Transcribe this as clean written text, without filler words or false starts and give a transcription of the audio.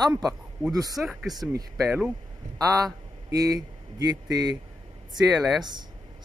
Ampak od vseh, ki sem jih peljal, A, E, GT, CLS,